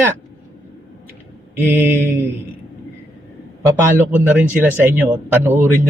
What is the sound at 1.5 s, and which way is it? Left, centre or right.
Speech, centre.